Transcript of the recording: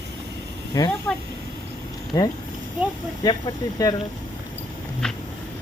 હે હે, ટેપટ્ટી ફેરવે.